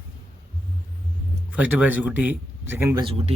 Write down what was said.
First batch குட்டி, second batch குட்டி.